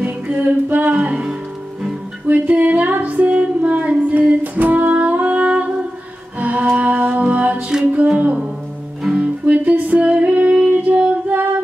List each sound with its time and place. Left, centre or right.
0.0 s music: right
9.2 s music: right
11.2 s humming: right